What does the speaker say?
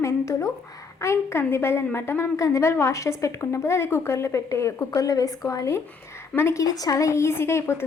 మెంతులు అండ్ కందిబెల్ అనమాట. మనం కందిబెల్ వాష్ చేసి పెట్టుకున్నప్పుడు అది కుక్కర్లో వేసుకోవాలి. మనకి ఇది చాలా ఈజీగా అయిపోతుంది.